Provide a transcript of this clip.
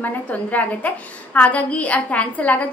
ತೊಂದರೆ ಆಗುತ್ತೆ. ಹಾಗಾಗಿ ಕ್ಯಾನ್ಸಲ್ ಆಗೋ.